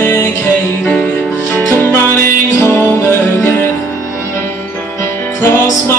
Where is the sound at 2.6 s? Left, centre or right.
Left.